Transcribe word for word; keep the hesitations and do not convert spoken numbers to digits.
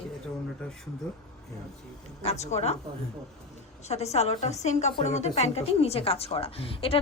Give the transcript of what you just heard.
এটা ওড়নাটা সুন্দর। কাজ করা, সাথে সালোয়ারটা সেম কাপড়ের মধ্যে, প্যান্ট কাটিং, নিচে কাজ করা। এটা।